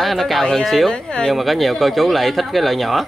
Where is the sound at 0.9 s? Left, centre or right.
Centre.